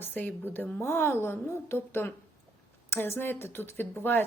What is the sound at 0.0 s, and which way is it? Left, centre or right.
Speech, left.